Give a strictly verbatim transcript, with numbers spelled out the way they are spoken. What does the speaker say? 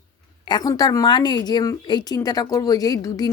এখন তার মা নেই যে এই চিন্তাটা করবো যে এই দুদিন।